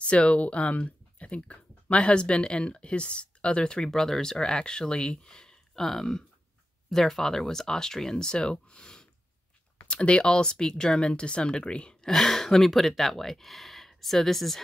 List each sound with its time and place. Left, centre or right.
0.0 s speech: centre